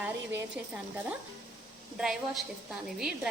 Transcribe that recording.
Sari wear చేశాను కదా, dry వాష్కి ఇస్తాను ఇవి.